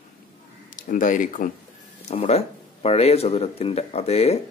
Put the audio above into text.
എന്തായിരിക്കും? നമ്മുടെ പഴയ ചതുരത്തിന്റെ അതേ